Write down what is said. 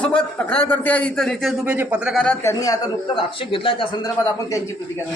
सोबत तक्रार करते आहे इथं नितेश दुबे जे पत्रकार आहेत, त्यांनी आता नुकताच आक्षेप घेतला आहे. त्या संदर्भात आपण त्यांची प्रतिक्रिया.